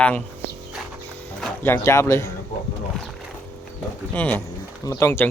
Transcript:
อย่างจ้าบเลย มันต้องจัง